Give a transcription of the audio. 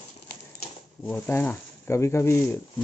वो होता है ना कभी कभी।